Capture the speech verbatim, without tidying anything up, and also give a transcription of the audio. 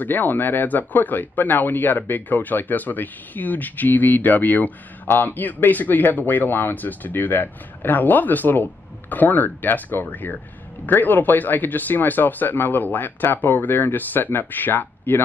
a gallon, that adds up quickly. But now when you got a big coach like this with a huge G V W, um, you basically you have the weight allowances to do that. And I love this little corner desk over here. Great little place. I could just see myself setting my little laptop over there and just setting up shop, you know.